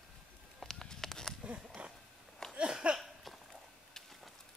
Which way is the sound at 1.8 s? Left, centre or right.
Right.